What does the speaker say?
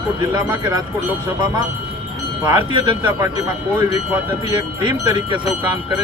રાજકોટ જિલ્લામાં કે રાજકોટ લોકસભામાં ભારતીય જનતા પાર્ટીમાં કોઈ વિખવાદ નથી. એક ટીમ તરીકે સૌ કામ કરે.